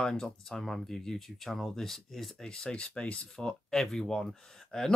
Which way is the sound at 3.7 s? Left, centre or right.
Centre.